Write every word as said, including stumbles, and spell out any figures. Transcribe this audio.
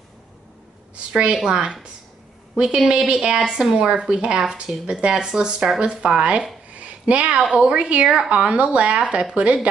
straight lines. We can maybe add some more if we have to, but that's, let's start with five. Now over here on the left, I put a